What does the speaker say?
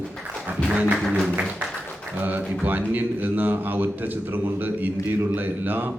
അഭിമാനിക്കുന്നുണ്ട്. ഇപ്പോൾ അന്യൻ എന്ന ആ ഒറ്റ ചിത്രം കൊണ്ട് ഇന്ത്യയിലുള്ള എല്ലാ